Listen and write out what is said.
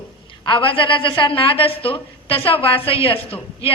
आवाजाला जसा नाद असतो तसा वासही असतो.